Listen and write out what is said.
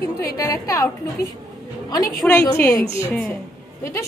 কিন্তু এটার একটা আউটলুকই অনেক পুরাই সুন্দর হয়ে চেঞ্জ। গিয়েছে। এটা।